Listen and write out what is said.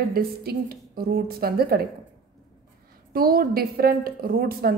Distinct roots வந்து கிடைக்கும். Two different roots வந்து.